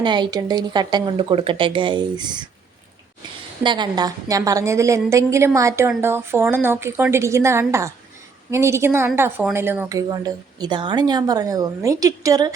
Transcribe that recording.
ആയിട്ടുണ്ട്. ഇനി കട്ടൻ കൊണ്ട് കൊടുക്കട്ടെ ഗൈസ്. എന്താ കണ്ട, ഞാൻ പറഞ്ഞതിൽ എന്തെങ്കിലും മാറ്റമുണ്ടോ? ഫോൺ നോക്കിക്കൊണ്ടിരിക്കുന്ന കണ്ടാ, ഇങ്ങനെ ഇരിക്കുന്ന കണ്ടാ ഫോണിൽ നോക്കിക്കൊണ്ട്. ഇതാണ് ഞാൻ പറഞ്ഞത്, ഒന്നീ ട്വിറ്റർ.